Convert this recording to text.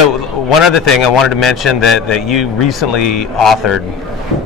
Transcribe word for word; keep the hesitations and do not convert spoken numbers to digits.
One other thing I wanted to mention that, that you recently authored.